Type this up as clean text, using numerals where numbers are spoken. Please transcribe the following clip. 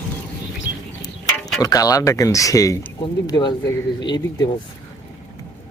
ওর কালারটা কিন্তু সেই। কোন দিক দিয়ে বাজছে? এই দিক দিয়ে বাজছে।